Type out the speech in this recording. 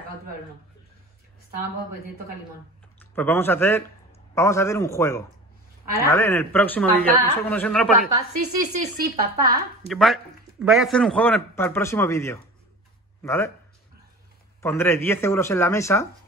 Acabo de probar uno. Estaba un poco, porque toca limón. Pues vamos a hacer un juego. ¿Ahora? ¿Vale? En el próximo vídeo. Un segundo, segundo, no, porque Papá, sí, papá. Yo voy a hacer un juego para el próximo vídeo. ¿Vale? Pondré 10 euros en la mesa.